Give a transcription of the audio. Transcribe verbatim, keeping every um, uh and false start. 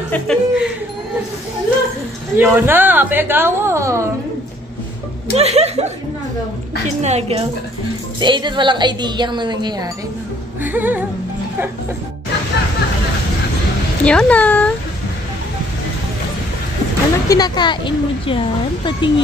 Yona, payagawa. Kinagaw. Si Aiden walang idea ng nangyayari. Yona! Anong kinakain mo dyan? Patingin.